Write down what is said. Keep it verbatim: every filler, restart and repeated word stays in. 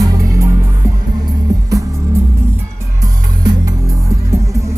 (no speech)